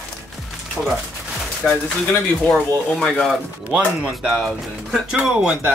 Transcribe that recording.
Okay. Guys, this is going to be horrible. Oh my god. 1 1,000, 2 1,000.